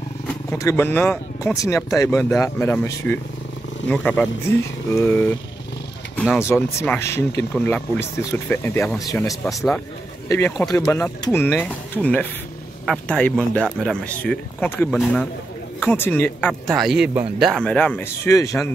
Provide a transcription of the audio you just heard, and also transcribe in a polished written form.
Kontrebann nan kontinye ap taye banda, medam, mesye. Nou kapab di, nan zòn Ti Machin ke n konn lapolis te sot fè entèvansyon nan espas la. Ebyen, kontrebann nan tounen tou nèf, ap taye banda, medam, mesye. Kontrebann nan kontinye ap taye banda, medam, mesye, jan.